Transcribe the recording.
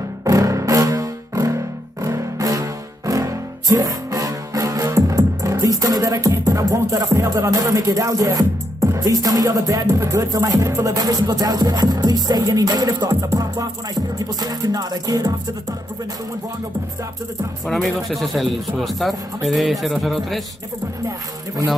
Yeah. Please tell me that I can't, that I won't, that I fail, that I'll never make it out, yeah. Please tell me all the bad, never good, fill my head full of every single doubt, yeah. Please say any negative thoughts, I pop off when I hear people say I cannot. I get off to the thought of proving everyone wrong, I won't stop to the top. Bueno amigos, ese es el Substar PD003, una